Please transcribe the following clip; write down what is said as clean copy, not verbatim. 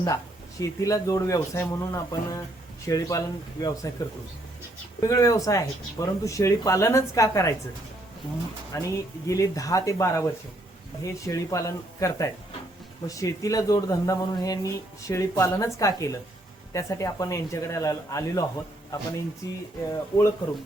धंदा, शेतीला जोड व्यवसाय म्हणून आपण शेळीपालन व्यवसाय करतो. वेगवेगळे व्यवसाय आहेत, परंतु शेळीपालनच का करायचं? आणि गेले 10 ते 12 वर्ष हे शेळीपालन करतायत. मग शेतीला जोडधंदा म्हणून यांनी शेळीपालनच का केलं? त्यासाठी आपण यांच्याकडे आलेलो आहोत. आपण यांची ओळख करू.